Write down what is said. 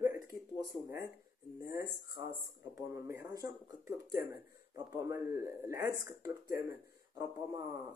بعد كيتواصلوا معاك الناس، خاص ربما المهرجان وكتطلب الثمن، ربما العرس كتطلب الثمن، ربما.